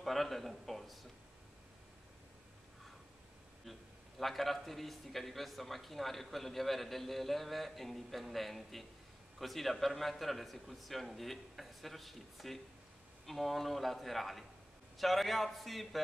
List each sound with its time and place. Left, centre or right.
0.0 s a man's voice: centre
4.2 s a man's voice: centre